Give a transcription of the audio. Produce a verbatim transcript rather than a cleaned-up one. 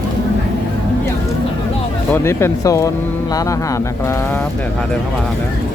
โซนนี้เป็นโซนร้านอาหารนะครับเนี่ยทางเดินเข้ามาทางนี้